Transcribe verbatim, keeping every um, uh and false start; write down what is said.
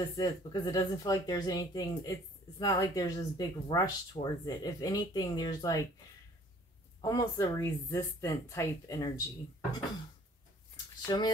This is, because it doesn't feel like there's anything, it's, it's not like there's this big rush towards it. If anything, there's like almost a resistant type energy. Show me.